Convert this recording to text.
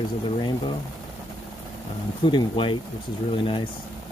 Of the rainbow, including white, which is really nice.